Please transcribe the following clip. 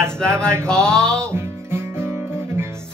Last time I call.